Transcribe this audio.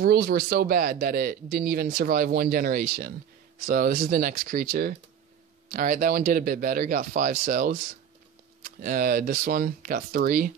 Rules were so bad that it didn't even survive one generation. So this is the next creature. Alright, that one did a bit better. Got 5 cells. This one got 3.